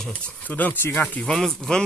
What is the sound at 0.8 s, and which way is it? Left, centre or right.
Speech, left.